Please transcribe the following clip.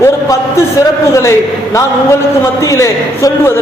ஒரு 10 சிறப்புகளை நான் உங்களுக்கு மத்தியிலே சொல்வதற்கு.